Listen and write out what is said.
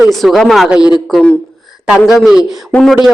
சுகமாக இருக்கும். தங்கமே, உன்னுடைய